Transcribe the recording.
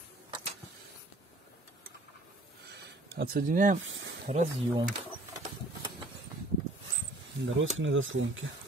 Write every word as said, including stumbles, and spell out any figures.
Отсоединяем разъем дроссельной заслонки.